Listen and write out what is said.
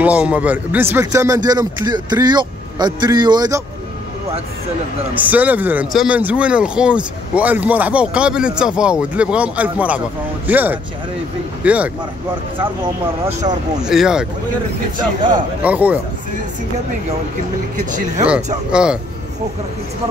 اللهم بارك. بالنسبة للثمن ديالهم ال trio هذا واحد 6000 درهم. 6000 درهم، ثمن زوين الخوت، وألف مرحبا وقابل للتفاوض، اللي بغاهم الف مرحبا. ياك ياك مرحبا، راك تعرفوا هما راه charbon. ياك أخويا سينكا بينكا، ولكن ملي كتجي الهوته خوك راه كيتبرع.